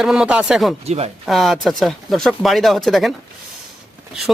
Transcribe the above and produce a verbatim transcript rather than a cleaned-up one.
মন মতো আছে এখন? জি ভাই। আচ্ছা আচ্ছা, দর্শক বাড়ি দেওয়া হচ্ছে দেখেন।